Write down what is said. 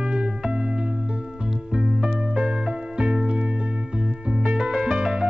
(no speech)